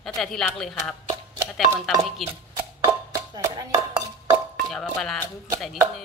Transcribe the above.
แล้วแต่ที่รักเลยครับ แล้วแต่คนตำให้กิน ใส่ก็ได้นิดนึง เดี๋ยวเอาปลาร้าใส่นิดนึง